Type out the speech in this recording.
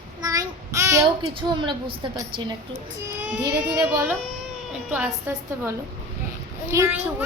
Nine. কেউ কিছু আমরা বুঝতে পারছি না, একটু ধীরে ধীরে বলো, একটু আস্তে আস্তে বলো, কিচ্ছু।